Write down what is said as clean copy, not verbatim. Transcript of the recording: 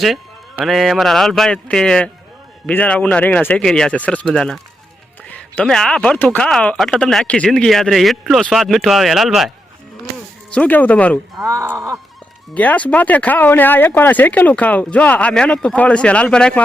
છે અને અમારા લાલભાઈ તે બીજા રાઉના રીંગણા શેકી રહ્યા છે, સરસ મજાના. તમે આ ભરથું ખાઓ એટલે તમને આખી જિંદગી યાદ રહે, એટલો સ્વાદ મીઠો આવે. લાલભાઈ, શું કેવું તમારું? ગેસ માથે ખાઓ અને આ એકવાર શેકેલું ખાઓ, જો આ મહેનતનું ફળ છે લાલભાઈ.